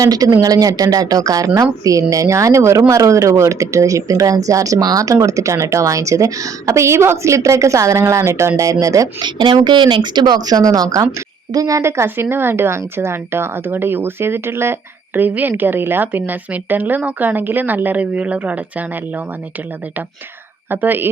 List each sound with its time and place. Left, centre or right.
0.0 s speech: right
5.1 s a woman's voice: right
10.4 s speech: right
11.5 s speech: right
11.8 s speech: right
20.7 s speech: right